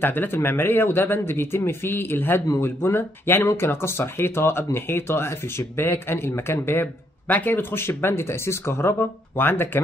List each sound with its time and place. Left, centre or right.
0.0 s speech: left